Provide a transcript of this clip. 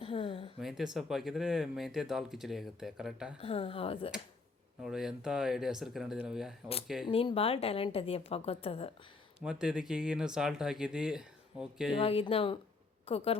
ಮೆಂತ್ಯ ಸೊಪ್ಪು ಹಾಕಿದರೆ ಮೆಂತ್ಯ ದಾಲ್ ಕಿಚಡಿ ಆಗುತ್ತೆ, ಕರೆಕ್ಟಾ? ಹಾಂ, ಹೌದು. ನೋಡು, ಎಂಥ ಐಡಿಯಾ ಹೆಸರು ಕನ್ನಡ ನವ್ಯ. ಓಕೆ. ನೀನು ಭಾಳ ಟ್ಯಾಲೆಂಟ್ ಅದೀಯಪ್ಪ, ಗೊತ್ತದ. ಮತ್ತು ಇದಕ್ಕೆ ಈಗೇನು ಸಾಲ್ಟ್ ಹಾಕಿದಿ. ಓಕೆ. ಇವಾಗ ಇದನ್ನ ಕುಕ್ಕರ್.